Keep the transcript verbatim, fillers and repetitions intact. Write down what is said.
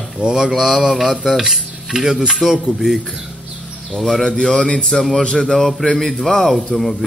Ova glava vata hiljadu sto kubika. Ova radionica može da opremi dva automobila.